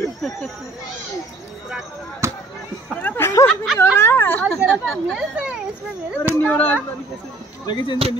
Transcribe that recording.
अरे नहीं हो रहा, जगह चेंज करनी।